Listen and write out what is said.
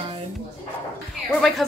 We're at my cousin's.